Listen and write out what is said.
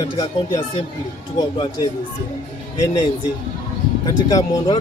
Katika County Assembly tũkoragwo twatetheesya ene nthĩ katika maũndũ ala.